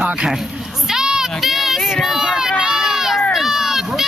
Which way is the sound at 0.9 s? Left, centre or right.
Centre.